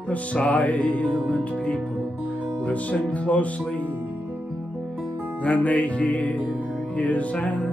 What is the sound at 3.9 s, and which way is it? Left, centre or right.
Music, right.